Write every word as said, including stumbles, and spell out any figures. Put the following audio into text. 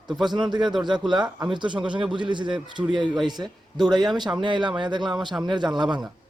তো পেছনের দিকে দরজা খোলা, আমি তো সঙ্গে সঙ্গে বুঝে লিছি যে চুরি আইছে। দৌড়াইয়া আমি সামনে আইলাম, আইয়া দেখলাম আমার সামনের জানলা ভাঙা।